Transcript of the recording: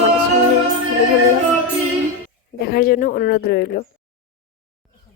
আমাদের সামনে তুলে ধরলাম। দেখার জন্য অনুরোধ রইল।